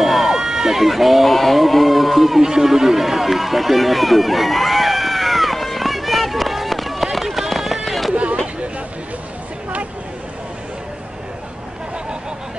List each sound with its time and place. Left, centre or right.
0.0 s speech: centre
2.4 s run: centre
8.1 s a sound: right